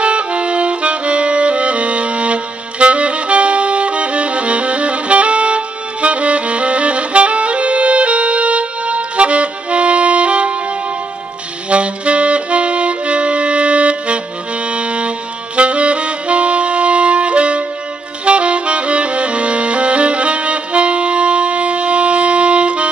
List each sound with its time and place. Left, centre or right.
0.0 s music: right
11.7 s saxophone: right
18.2 s music: right